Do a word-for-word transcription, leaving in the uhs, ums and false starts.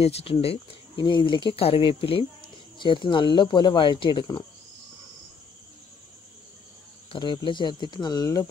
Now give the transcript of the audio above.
വെച്ചിട്ടുണ്ട്. ഇനി ഇതിലേക്ക് കറിവേപ്പിലയും ചേർത്ത് നല്ലപോലെ വഴറ്റിയെടുക്കണം. കറിവേപ്പില ചേർത്തിട്ട് നല്ല.